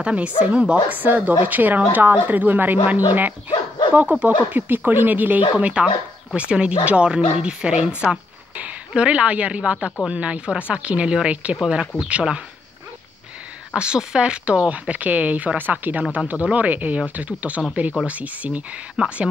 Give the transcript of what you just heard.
Messa in un box dove c'erano già altre due maremmanine, poco poco più piccoline di lei come età, questione di giorni di differenza. Lorelai è arrivata con i forasacchi nelle orecchie, povera cucciola. Ha sofferto perché i forasacchi danno tanto dolore e oltretutto sono pericolosissimi, ma siamo